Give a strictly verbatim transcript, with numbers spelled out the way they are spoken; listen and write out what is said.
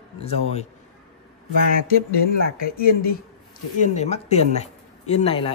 Rồi, và tiếp đến là cái yên đi, cái yên để mắc tiền này. Yên này là.